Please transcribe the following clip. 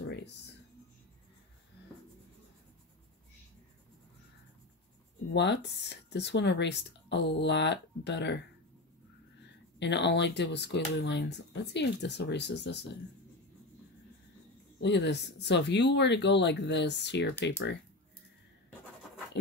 Erase. What? This one erased a lot better. And all I did was squiggly lines. Let's see if this erases this in. Look at this. So if you were to go like this to your paper,